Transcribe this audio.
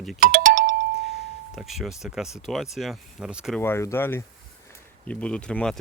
Так що ось така ситуація. Розкриваю далі і буду тримати.